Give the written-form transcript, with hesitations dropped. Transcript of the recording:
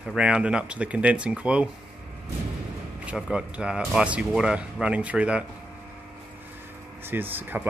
Around and up to the condensing coil, which I've got icy water running through that. This is a couple